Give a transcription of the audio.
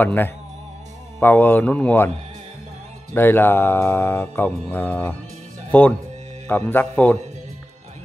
Này, power nút nguồn. Đây là cổng phone, cắm jack phone.